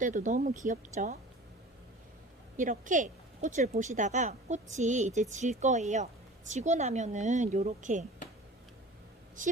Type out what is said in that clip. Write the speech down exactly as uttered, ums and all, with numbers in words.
때도 너무 귀엽죠? 이렇게 꽃을 보시다가 꽃이 이제 질 거예요. 지고 나면은 요렇게.